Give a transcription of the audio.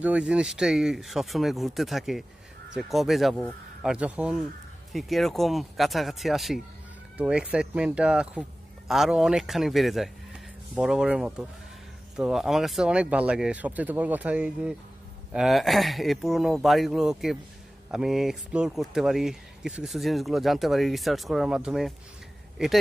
ওই জিনিসটাই সবসময় ঘুরতে থাকে যে কবে যাব। আর যখন ঠিক এরকম কাছাকাছি আসি তো এক্সাইটমেন্টটা খুব আরও অনেকখানি বেড়ে যায় বরাবরের মতো। তো আমার কাছে অনেক ভালো লাগে। সবচেয়ে বড় কথা এই যে এই পুরনো বাড়িগুলোকে আমি এক্সপ্লোর করতে পারি, কিছু কিছু জিনিসগুলো জানতে পারি রিসার্চ করার মাধ্যমে। এটাই।